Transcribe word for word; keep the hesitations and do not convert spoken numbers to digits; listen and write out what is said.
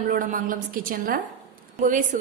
நம்மளோட மங்களம்ஸ் கிச்சனில் ரொம்பவே.